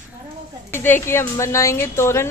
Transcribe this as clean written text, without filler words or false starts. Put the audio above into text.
देखिए हम बनाएंगे तोरण।